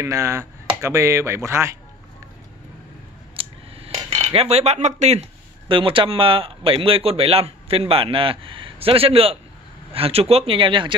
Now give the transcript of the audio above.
KB712. Ghép với bát Martin từ 170 côn 75, phiên bản rất là chất lượng, hàng Trung Quốc nha anh em nhé, hàng chất.